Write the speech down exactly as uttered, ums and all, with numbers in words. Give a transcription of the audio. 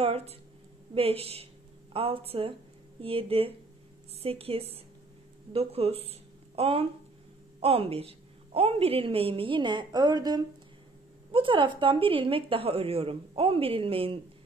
dört, beş, altı, yedi, sekiz, dokuz, on, on bir. on bir ilmeğimi yine ördüm. Bu taraftan bir ilmek daha örüyorum. on bir ilmeğin